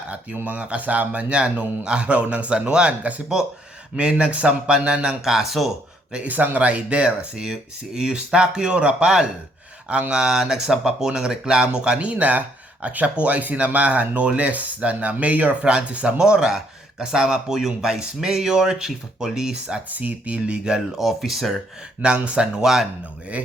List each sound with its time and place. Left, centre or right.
0.4 s speech: right; by 5.7 s centre
6.2 s speech: right; by 19.8 s centre
19.9 s speech: right
21.0 s speech: centre
22.0 s speech: right
22.6 s speech: centre